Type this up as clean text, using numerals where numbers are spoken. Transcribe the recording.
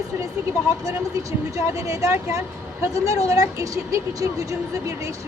Süresi gibi haklarımız için mücadele ederken kadınlar olarak eşitlik için gücümüzü birleştiriyoruz.